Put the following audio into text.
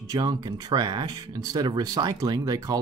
Junk and trash. Instead of recycling, they call